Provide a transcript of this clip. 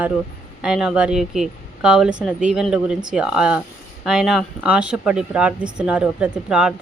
ఆయన వారికి కావలసిన దీవెనల గురించి ఆయన ఆశపడి ప్రార్థిస్తున్నారు. ప్రతి ప్రార్థన.